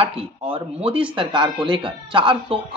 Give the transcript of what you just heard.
Party और मोदी सरकार को लेकर 400।